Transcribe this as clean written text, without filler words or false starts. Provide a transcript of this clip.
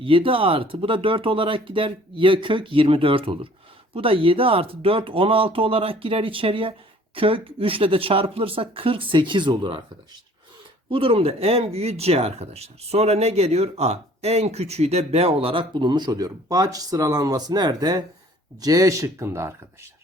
7 artı bu da 4 olarak gider. Ya kök 24 olur. Bu da 7 artı 4 16 olarak girer içeriye. Kök 3 ile de çarpılırsa 48 olur arkadaşlar. Bu durumda en büyüğü C arkadaşlar. Sonra ne geliyor? A. En küçüğü de B olarak bulunmuş oluyor. Baç sıralanması nerede? C şıkkında arkadaşlar.